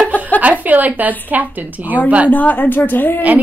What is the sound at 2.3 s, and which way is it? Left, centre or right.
Speech, left.